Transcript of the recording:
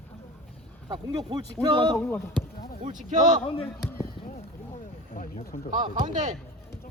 자, 공격 볼 지켜. 볼 지켜. 아, 가운데.